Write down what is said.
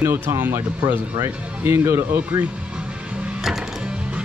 No time like the present, right? In go the okra.